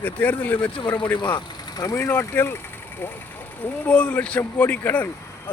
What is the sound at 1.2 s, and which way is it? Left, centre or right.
Speech, left.